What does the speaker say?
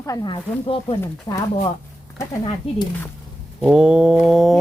2,500 สมทบเพิ่นนั่นสาบ่พัฒนาที่ดิน โอ้.